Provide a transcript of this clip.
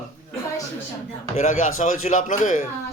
এর আগে আসা হয়েছিল আপনাদের?